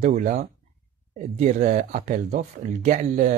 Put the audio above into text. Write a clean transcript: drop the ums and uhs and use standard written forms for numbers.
الدولة دير appel d'offres لكاع.